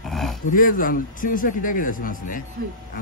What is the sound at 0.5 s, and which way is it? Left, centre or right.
A man's voice, left.